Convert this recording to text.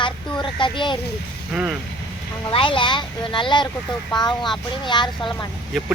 அறுத்து விடுற கதையா இருந்துச்சு. அவங்க வாயில இவ நல்லா இருக்கட்டும் பாவம் அப்படின்னு யாரும் சொல்ல மாட்டாங்க. எப்படி?